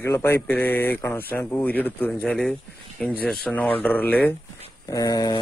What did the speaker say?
പൈപ്പില് connection ഊരി എടുത്തു വെച്ചാല് ഇഞ്ചക്ഷൻ ഓർഡറില്.